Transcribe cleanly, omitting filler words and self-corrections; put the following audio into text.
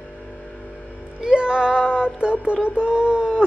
Ja, da, da, da, da.